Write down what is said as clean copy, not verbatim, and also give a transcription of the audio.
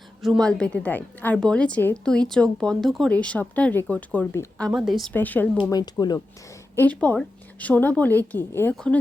রুমাল বেঁধে দেয় আর বলে যে তুই চোখ বন্ধ করে সবটা রেকর্ড করবি, আমাদের স্পেশাল মোমেন্টগুলো। এরপর সোনা বলে কি এ এখনও।